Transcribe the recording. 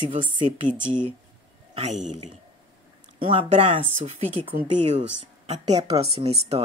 Se você pedir a Ele. Um abraço, fique com Deus. Até a próxima história.